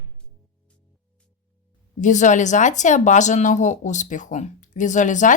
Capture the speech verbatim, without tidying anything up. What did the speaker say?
Візуалізація бажаного успіху. Візуалізація.